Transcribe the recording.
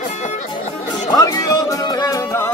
Šargi od drvena.